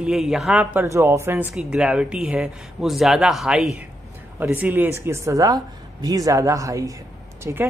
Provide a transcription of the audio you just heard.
यहाँ पर जो ऑफेंस की ग्रेविटी है वो ज़्यादा हाई है और इसीलिए इसकी सज़ा भी ज़्यादा हाई है, ठीक है।